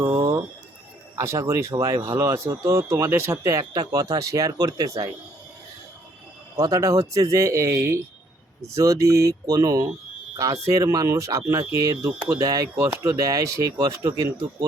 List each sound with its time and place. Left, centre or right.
1.1 s speech: right
3.6 s speech: right
6.6 s speech: right
12.7 s speech: right